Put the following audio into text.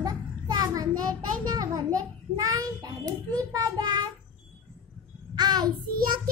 7, 8, 9, 7, 8, 9, 10 is sleep that. I see a